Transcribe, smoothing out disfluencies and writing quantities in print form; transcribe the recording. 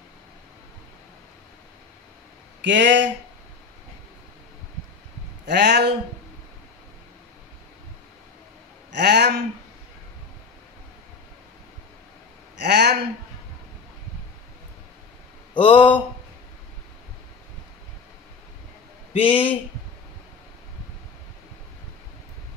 K, L, M, N, O, P.